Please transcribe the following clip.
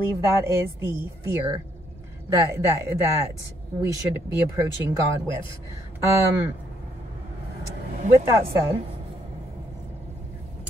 Believe that is the fear that we should be approaching God with. With that said,